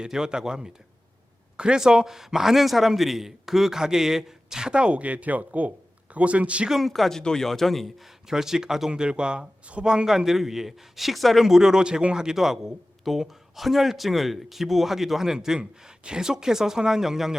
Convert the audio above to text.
되었다고 합니다. 그래서 많은 사람들이 그 가게에 찾아오게 되었고 그곳은 지금까지도 여전히 결식 아동들과 소방관들을 위해 식사를 무료로 제공하기도 하고 또 헌혈증을 기부하기도 하는 등 계속해서 선한 영향력을